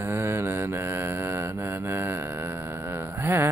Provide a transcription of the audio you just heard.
Na, na, na, na.